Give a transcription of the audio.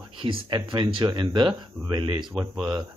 His adventure in the village, what were